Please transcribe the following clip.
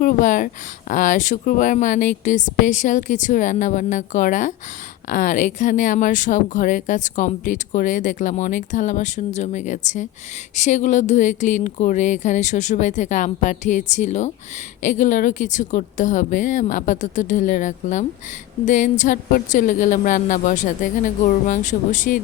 শুক্রবার, আর শুক্রবার মানে একটু স্পেশাল কিছু রান্নাবান্না করা। আর এখানে আমার সব ঘরের কাজ কমপ্লিট করে দেখলাম অনেক থালা বাসন জমে গেছে, সেগুলো ধুয়ে ক্লিন করে এখানে শ্বশুরবাড়ি থেকে আম পাঠিয়েছিল, এগুলোরও কিছু করতে হবে, আপাতত ঢেলে রাখলাম। দেন ঝটপট চলে গেলাম রান্না বসাতে। এখানে গরুর মাংস বসিয়ে।